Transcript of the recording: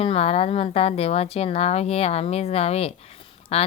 महाराज म्हणतात, देवाचे नाव हे आम्हीच गावे.